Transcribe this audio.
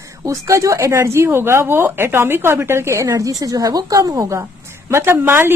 उसका जो एनर्जी होगा वो एटॉमिक ऑर्बिटल के एनर्जी से जो है वो कम होगा। मतलब मान